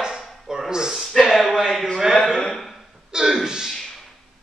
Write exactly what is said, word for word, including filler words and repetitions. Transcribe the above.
Or a stairway to heaven. Oosh!